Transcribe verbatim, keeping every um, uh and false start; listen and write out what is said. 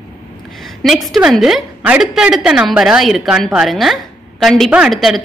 Next வந்து அடுத்தடுத்த நம்பரா இருக்கான்னு பாருங்க. கண்டிப்பா அடுத்தடுத்த.